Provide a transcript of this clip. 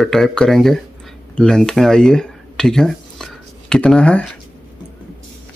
Type करेंगे, length में आइए, ठीक है, कितना है?